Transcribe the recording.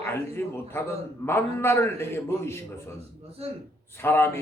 알지 못하던 만나를 내게 먹이신 것은 사람이.